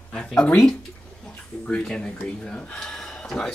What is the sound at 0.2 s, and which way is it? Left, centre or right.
Speech, centre.